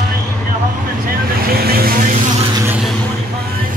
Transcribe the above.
He's go home and send the teammate right behind him, the 25.